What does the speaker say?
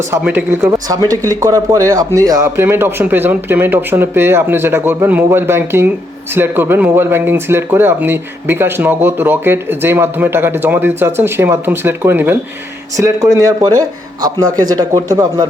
সাবমিটে ক্লিক করবেন। সাবমিটে ক্লিক করার পরে আপনি পেমেন্ট অপশন পেয়ে যাবেন। পেমেন্ট অপশনে পেয়ে আপনি যেটা করবেন, mobile banking select করবেন। Mobile banking select করে আপনি বিকাশ, নগদ, রকেট যেই মাধ্যমে টাকাটি জমা দিতে চাচ্ছেন সেই মাধ্যম সিলেক্ট করে নেবেন। সিলেক্ট করে নেওয়ার পরে আপনাকে যেটা করতে হবে, আপনার